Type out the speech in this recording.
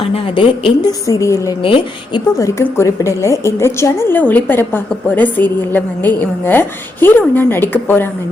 ஆனால் அது எந்த சீரியல்னு இப்போ வரைக்கும் குறிப்பிடலை. இந்த சேனலில் ஒளிபரப்பாக போகிற சீரியலில் வந்து இவங்க ஹீரோயினாக நடிக்க போகிறாங்கன்னு.